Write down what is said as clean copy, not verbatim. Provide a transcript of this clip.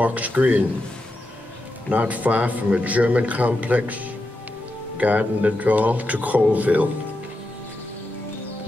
Green, not far from a German complex, guarding the draw to Colville.